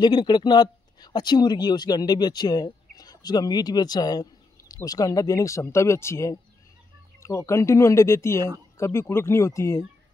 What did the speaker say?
लेकिन कड़कनाथ अच्छी मुर्गी है, उसके अंडे भी अच्छे हैं, उसका मीट भी अच्छा है, उसका अंडा देने की क्षमता भी अच्छी है, वो कंटिन्यू अंडे देती है, कभी कुड़क नहीं होती है।